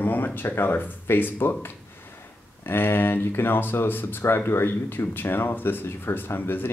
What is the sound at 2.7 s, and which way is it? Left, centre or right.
Speech, left.